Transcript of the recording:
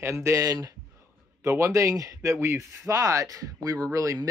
And then the one thing that we thought we were really